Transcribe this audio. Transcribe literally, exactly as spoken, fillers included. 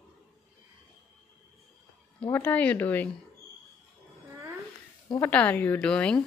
What are you doing? What are you doing?